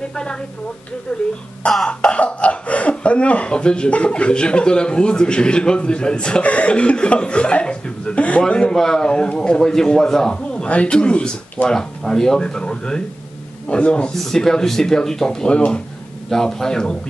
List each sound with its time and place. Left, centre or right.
1.9 s speech: left
11.7 s speech: centre
14.1 s speech: centre
15.5 s speech: left
16.3 s speech: centre